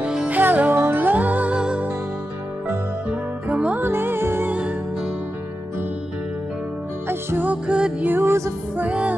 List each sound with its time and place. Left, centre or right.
0.0 s music: centre
0.3 s music: right
3.1 s music: centre
3.7 s music: right
4.5 s music: centre
7.1 s music: right
7.4 s music: centre
8.0 s music: right
8.7 s music: centre